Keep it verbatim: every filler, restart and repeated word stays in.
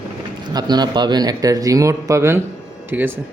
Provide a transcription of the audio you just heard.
আপনারা পাবেন একটা রিমোট পাবেন, ঠিক আছে।